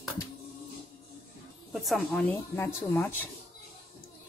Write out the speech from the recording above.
Put some honey, not too much.